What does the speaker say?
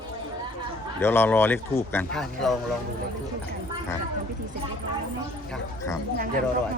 เดี๋ยวเรารอเลขทูบกัน ค่ะลองดูเลขทูป ครับ ทำพิธีเสร็จเรียบร้อยแล้วเนาะ ค่ะ ครับ เดี๋ยวรอ